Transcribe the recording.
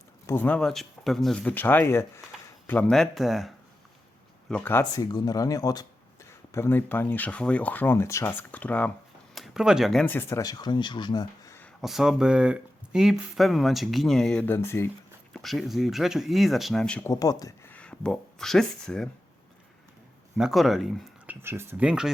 Poznawać pewne zwyczaje, planetę, lokacje generalnie od pewnej pani szefowej ochrony, Trzask, która prowadzi agencję, stara się chronić różne osoby i w pewnym momencie ginie jeden z jej przyjaciół i zaczynają się kłopoty, bo wszyscy na Corelii, czy wszyscy, większość.